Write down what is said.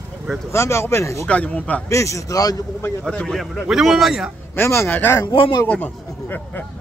Wetu. Nzambi akubenesha. Ukadi mumpa. Bishi, ndi mukumanya. Udi mumanya? Mema ngaka, nguwa moyo koma.